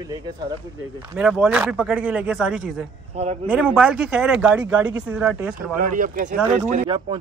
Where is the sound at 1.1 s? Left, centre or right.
Centre.